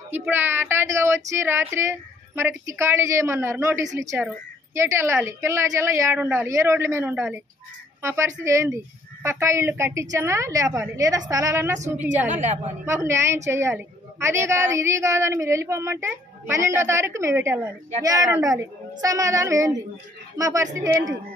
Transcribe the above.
ఇప్పుడు హఠాత్తుగా వచ్చి రాత్రి మరి ఖాళీ చేయమన్నారు, నోటీసులు ఇచ్చారు. ఎటు వెళ్ళాలి? పిల్లా జిల్లా ఏడుండాలి? ఏ రోడ్ల మీద ఉండాలి? మా పరిస్థితి ఏంది? పక్కా ఇల్లు కట్టించన్నా లేపాలి, లేదా స్థలాలన్నా చూపించాలి, మాకు న్యాయం చేయాలి. అది కాదు ఇది కాదు అని మీరు వెళ్ళిపోమంటే 12వ తారీఖు మేము ఎటు వెళ్ళాలి? ఏడుండాలి? సమాధానం ఏంది? మా పరిస్థితి ఏంటి?